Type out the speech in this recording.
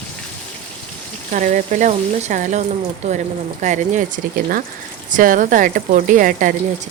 കറിവേപ്പില ഒന്ന് ശകലം ഒന്ന് മൂത്ത് വരുമ്പോൾ നമുക്ക് അരിഞ്ഞു വെച്ചിരിക്കുന്ന ചെറുതായിട്ട് പൊടിയായിട്ട് അരിഞ്ഞു.